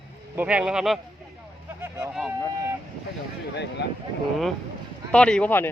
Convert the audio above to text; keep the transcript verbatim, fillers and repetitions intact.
บ่แพงนะครับเนาะ เดี๋ยวห้องนั้นก็เดี๋ยวซื้อได้หมดละ อืมต่อดีกว่าพอนี่